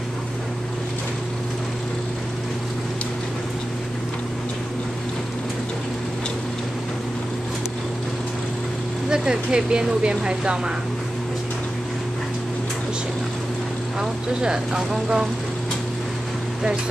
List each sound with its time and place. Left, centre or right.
9.1 s speech: centre
14.4 s speech: centre